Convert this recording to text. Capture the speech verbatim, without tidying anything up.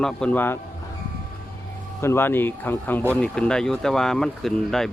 เนาะเพิ่นว่า เพิ่นว่านี่ข้างข้างบนนี่ขึ้นได้อยู่แต่ว่ามันขึ้นได้。